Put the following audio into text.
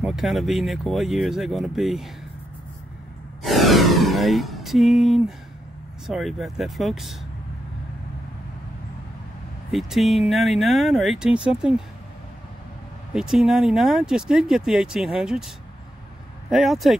What kind of V nickel? What year is that going to be? 19. Sorry about that, folks. 1899 or 18 something? 1899? Just did get the 1800s. Hey, I'll take